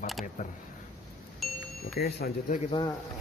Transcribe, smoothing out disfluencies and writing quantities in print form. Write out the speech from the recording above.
4 meter. Oke, selanjutnya kita